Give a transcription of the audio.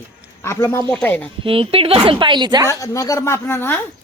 आपलं माप मोठं आहे ना. पीठ बसन पाहिलीचा. नगर मापना ना.